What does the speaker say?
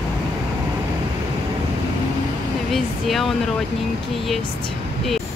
Везде он родненький есть. И